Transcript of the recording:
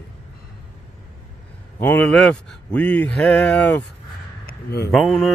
On the left, we have Boner.